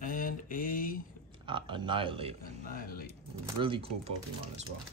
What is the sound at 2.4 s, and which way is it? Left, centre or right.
Speech, left.